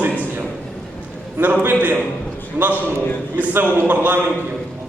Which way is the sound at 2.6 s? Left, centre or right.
Right.